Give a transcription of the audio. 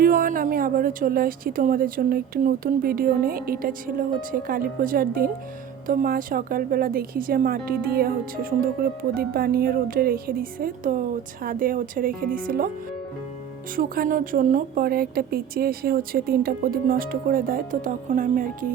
Everyone, আমি আবারও চলে আসছি তোমাদের জন্য একটি নতুন ভিডিও নিয়ে। এটা ছিল হচ্ছে কালী পূজার দিন। তো মা সকালবেলা দেখি যে মাটি দিয়ে হচ্ছে সুন্দর করে প্রদীপ বানিয়ে রোদ্রে রেখে দিছে, তো ছাদে হচ্ছে রেখে দিছিল শুকানোর জন্য। পরে একটা পিচিয়ে এসে হচ্ছে তিনটা প্রদীপ নষ্ট করে দেয়। তো তখন আমি আর কি